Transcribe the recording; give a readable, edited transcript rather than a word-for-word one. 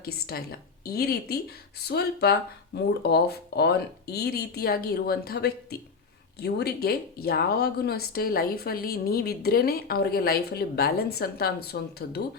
ಇಷ್ಟ ಇಲ್ಲ. ಈ ರೀತಿ ಸ್ವಲ್ಪ mood of on ಈ ರೀತಿಯಾಗಿ ಇರುವಂಥ ವ್ಯಕ್ತಿ. ಇವರಿಗೆ ಯಾವಾಗೂ ಅಷ್ಟೇ ಲೈಫಲ್ಲಿ ನೀವಿದ್ರೇ ಅವ್ರಿಗೆ ಲೈಫಲ್ಲಿ ಬ್ಯಾಲೆನ್ಸ್ ಅಂತ ಅನಿಸುವಂಥದ್ದು.